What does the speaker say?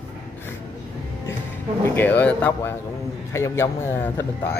Cái kiểu tóc cũng thấy giống giống Thích Minh Tuệ.